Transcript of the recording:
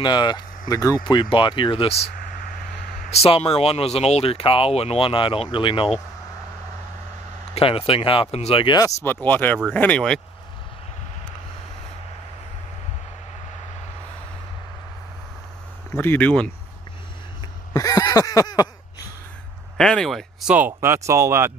The group we bought here this summer, one was an older cow and one I don't really know. Kind of thing happens, I guess, but whatever. Anyway. What are you doing? Anyway, so that's all that.